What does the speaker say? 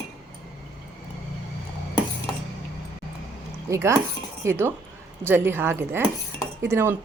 ಈಗ ಇದು ಜಲ್ಲಿ ಆಗಿದೆ. ಇದನ್ನು ಒಂದು